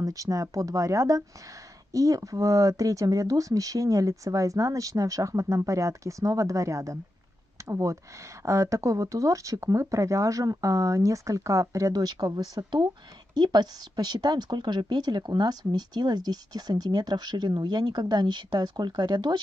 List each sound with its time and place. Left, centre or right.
0.0 s speech: right